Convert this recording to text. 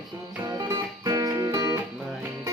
ชีวิตใหม่